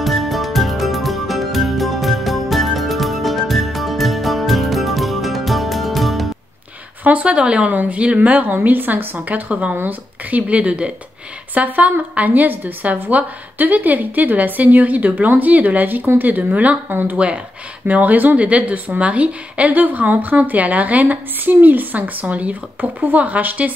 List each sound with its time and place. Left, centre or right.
0.0 s music: centre
7.0 s speech: right
9.5 s speech: right